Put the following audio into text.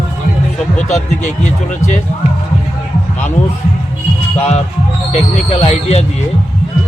সভ্যতার দিকে এগিয়ে চলেছে। মানুষ তার টেকনিক্যাল আইডিয়া দিয়ে।